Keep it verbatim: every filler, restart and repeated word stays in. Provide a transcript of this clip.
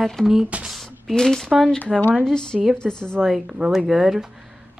Techniques beauty sponge because I wanted to see if this is like really good.